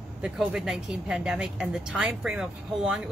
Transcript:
the COVID-19 pandemic and the time frame of how long it